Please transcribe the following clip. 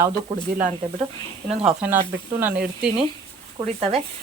ಯಾವುದು ಕುಡ್ದಿಲ್ಲ ಅಂತೇಳ್ಬಿಟ್ಟು ಇನ್ನೊಂದು half an hour ಬಿಟ್ಟು ನಾನು ಇಡ್ತೀನಿ, ಕುಡಿತವೆ.